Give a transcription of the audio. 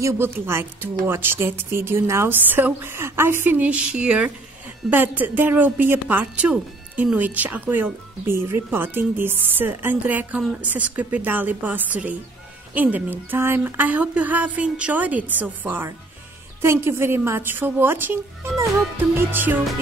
You would like to watch that video now, so I finish here, but there will be a part 2 in which I will be repotting this Angraecum sesquipedale bosseri. In the meantime, I hope you have enjoyed it so far. Thank you very much for watching, and I hope to meet you.